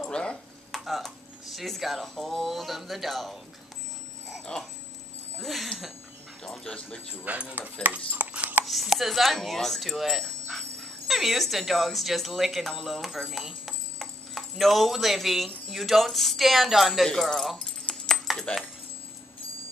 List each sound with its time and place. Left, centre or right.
0.1 s a sound: centre
0.7 s speech: centre
4.5 s dog: left
5.4 s speech: centre
6.4 s speech: centre
7.2 s speech: right
8.2 s dog: right
8.6 s speech: centre
17.1 s speech: centre
17.8 s dog: centre